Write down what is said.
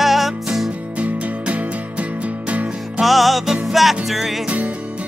Of a factory.